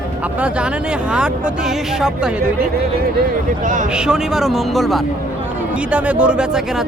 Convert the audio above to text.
আপনারা জানেন এই হাট প্রতি সপ্তাহে দুই দিন, শনিবার ও মঙ্গলবার। কি দামে গরু বেচা কেনা?